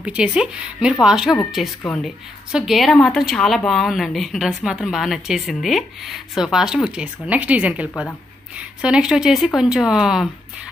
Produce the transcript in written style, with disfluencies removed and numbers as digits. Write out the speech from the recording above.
పంపించేసి మీరు ఫాస్ట్గా బుక్ చేసుకోండి. సో గేరా మాత్రం చాలా బాగుందండి, డ్రెస్ మాత్రం బాగా నచ్చేసింది. So fast book చేసుకోండి. నెక్స్ట్ డిజైన్కి వెళ్ళిపోదాం. సో నెక్స్ట్ వచ్చేసి కొంచెం